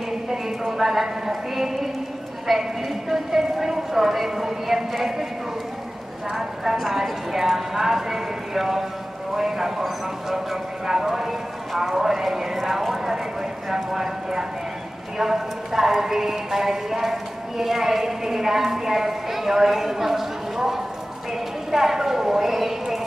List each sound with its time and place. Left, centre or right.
0.3 s a sound: centre
0.7 s a woman's voice: centre
6.3 s speech: centre